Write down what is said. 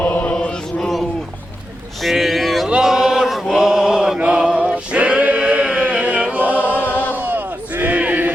Шила ж вона, шила.